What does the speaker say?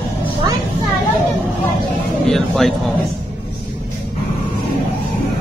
Real python.